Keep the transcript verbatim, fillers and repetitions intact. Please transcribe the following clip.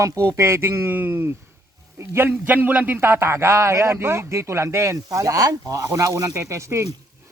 Po pwedeng... Yan, dyan mo lang din tataga. Yan, di- dito lang din. Diyan? O, ako na unang tetesting.